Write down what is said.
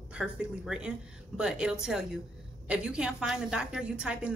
Perfectly written, but it'll tell you if you can't find a doctor, you type in.